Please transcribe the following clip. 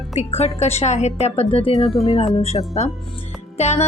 तिखट कशा आहेत त्या पद्धतीनं तुम्ही घालू शकता. त्यानंतर.